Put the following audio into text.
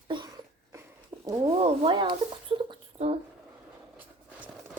Oo, bayağı da kutulu kutulu.